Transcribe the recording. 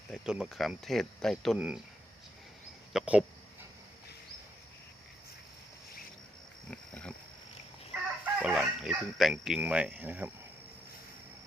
ใต้ต้นมะขามเทศใต้ต้น ตะขบ นะครับ ฝรั่งไอ้เพิ่งแต่งกิ่งใหม่นะครับ